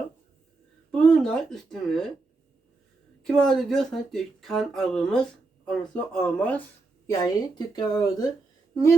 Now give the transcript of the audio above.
Bunun da üstünü kim aldı diyorsanız Türkan abimiz olmazsa olmaz. Yani Türkan adı. Niye?